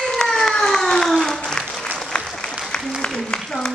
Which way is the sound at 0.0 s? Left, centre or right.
Centre.